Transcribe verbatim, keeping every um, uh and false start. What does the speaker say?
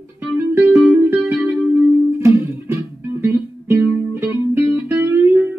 (no speech)